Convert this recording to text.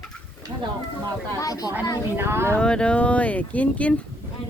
โดย โดย กิน กิน.